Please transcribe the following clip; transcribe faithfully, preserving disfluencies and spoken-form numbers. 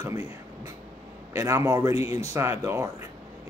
Come in. And I'm already inside the ark.